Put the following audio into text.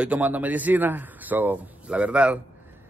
Estoy tomando medicina, so, la verdad.